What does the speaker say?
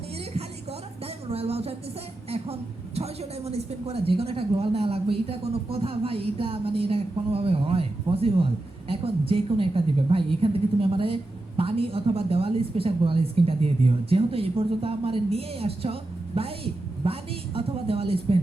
খালি কর, diamond royal voucher দিছে। এখন 600 ডায়মন্ড স্পেন্ড করে যে কোনো একটা গ্লোয়াল নেওয়া লাগবে। এটা কোনো কথা ভাই? এটা মানে এটা কোনোভাবে হয় পসিবল? এখন যে কোনো একটা দিবে ভাই। এখান থেকে তুমি আমারে পানি অথবা দেওয়ালি স্পেশাল গ্লোয়াল স্কিনটা দিয়ে দিও, যেহেতু এই পর্যন্ত আমার নিয়ে আসছো ভাই। বানি অথবা দেওয়ালি স্পেন।